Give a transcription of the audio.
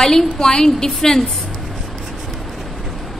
Boiling point difference.